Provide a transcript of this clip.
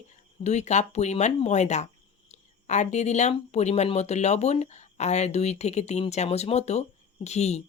2 cup পরিমাণ ময়দা, আর দিয়ে দিলাম পরিমাণ মতো লবণ আর 2 থেকে 3 চামচ মতো ঘি।